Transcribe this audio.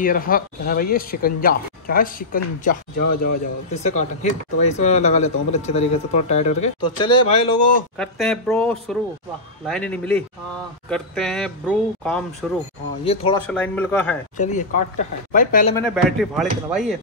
ये रहा क्या है भाई, ये शिकंजा, क्या है शिकंजा, जाओ जाओ जाओ, तो इससे काटेंगे। तो भाई इसमें लगा लेता हूँ अच्छे तरीके से, थोड़ा टाइट करके। तो चले भाई लोगों करते हैं ब्रो शुरू। वाह लाइन ही नहीं मिली। हाँ करते हैं ब्रो काम शुरू। हाँ ये थोड़ा सा लाइन मिल गया है, चलिए काटते हैं भाई। पहले मैंने बैटरी फाड़ी थी ना भाई ये।